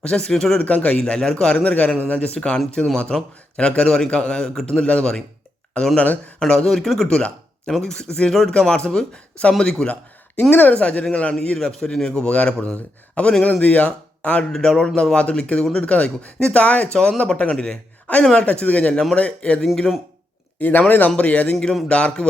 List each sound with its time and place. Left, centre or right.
0.0 s speech: left
0.3 s a man's voice: centre
0.6 s speech: left
1.5 s a man's voice: left
6.0 s speech: left
6.4 s a man's voice: centre
10.5 s speech: left
10.8 s speech: left
11.3 s a man's voice: centre
14.5 s a man's voice: centre
20.6 s speech: left
21.5 s a man's voice: centre
21.8 s speech: left